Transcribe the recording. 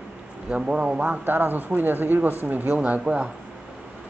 네가 뭐라고 막 따라서 소리내서 읽었으면 기억날 거야.